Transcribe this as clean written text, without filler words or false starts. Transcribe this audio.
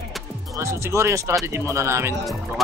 So, siguro yung strategy muna namin nung